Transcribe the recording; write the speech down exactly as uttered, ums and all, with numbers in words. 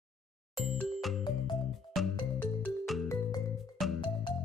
(no speech)